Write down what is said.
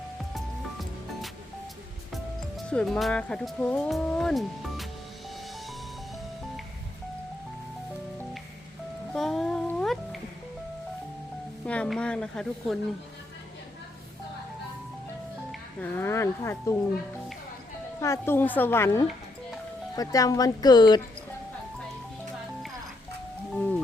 สวยมากค่ะทุกคน ป๊อด งามมากนะคะทุกคนนี่ ผ้าตุง ผ้าตุงสวรรค์ ประจำวันเกิด